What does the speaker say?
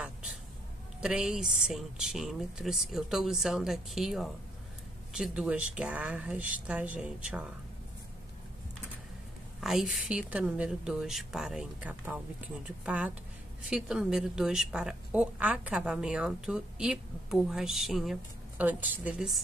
3 centímetros. Eu tô usando aqui, ó, de duas garras, tá, gente, ó. Aí, fita número 2 para encapar o biquinho de pato, fita número 2 para o acabamento e borrachinha antes deles.